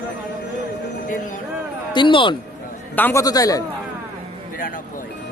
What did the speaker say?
3 মন। দাম কত চাইলেন? 92।